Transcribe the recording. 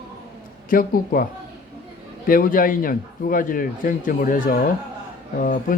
격국과 배우자 인연 두 가지를 쟁점으로 해서.